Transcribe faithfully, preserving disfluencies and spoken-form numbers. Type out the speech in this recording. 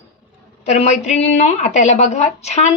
तर मैत्रिणींनो, आता याला बघा छान.